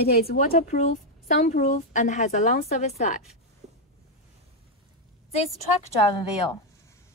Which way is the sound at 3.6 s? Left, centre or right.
Centre.